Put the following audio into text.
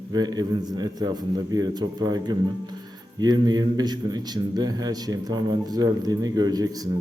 ve evinizin etrafında bir yere toprağa gömün. 20-25 gün içinde her şeyin tamamen düzeldiğini göreceksiniz.